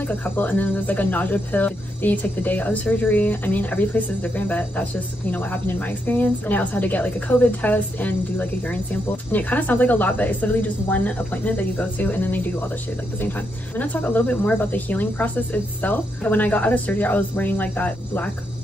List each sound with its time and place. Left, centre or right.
0.0 s a woman's voice: centre
13.7 s a woman's voice: centre